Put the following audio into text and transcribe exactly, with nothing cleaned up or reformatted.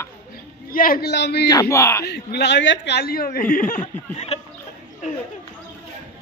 यह गुलाबी गुलाबी आज काली हो गई।